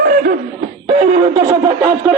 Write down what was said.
তৈরির উদ্দেশ্যে কাজ করে।